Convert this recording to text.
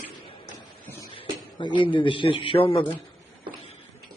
Bak indi düştü, hiçbir şey olmadı.